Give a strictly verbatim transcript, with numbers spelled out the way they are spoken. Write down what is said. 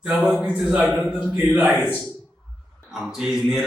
त्यामुळे मी त्याचं अभिनंदन केलेलं आहेच. आमचे इंजिनियर.